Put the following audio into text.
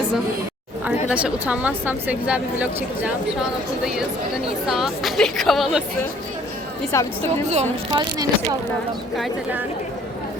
Arkadaşlar, utanmazsam size güzel bir vlog çekeceğim. Şu an okuldayız. Bu da Nisa ve kavalası. Nisa, bir tutabilir Çok güzel olmuş. Pardon, eline sağlık ablam. Kardelen.